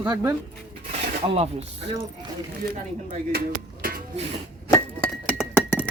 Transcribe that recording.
থাকবেন। আল্লাহ হাফিজ।